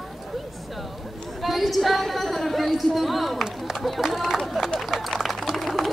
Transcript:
Felicitări, fetelor, felicitări, bravo!